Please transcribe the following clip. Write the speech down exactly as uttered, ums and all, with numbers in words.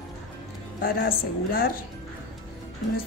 Para asegurar nuestro